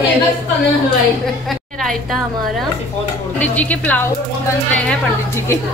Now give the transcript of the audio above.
रायता हमारा, पंडित जी के पुलाव बन रहे हैं पंडित जी के।